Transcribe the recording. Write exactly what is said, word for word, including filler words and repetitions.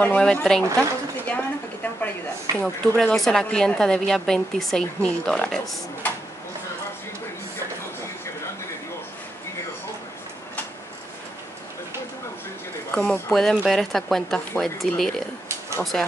nueve treinta. En octubre doce la clienta debía veintiséis mil dólares. Como pueden ver, esta cuenta fue deleted, o sea,